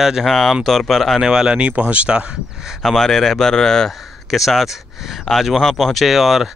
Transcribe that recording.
जहां आम तौर पर आने वाला नहीं पहुंचता, हमारे रहबर के साथ आज वहां पहुंचे और।